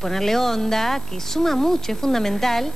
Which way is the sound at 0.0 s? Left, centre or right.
Centre.